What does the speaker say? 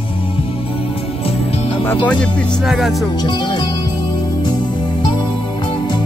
Ah, ma ogni pizza una canzone. Certamente.